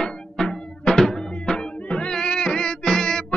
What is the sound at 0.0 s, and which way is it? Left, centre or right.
Music, centre.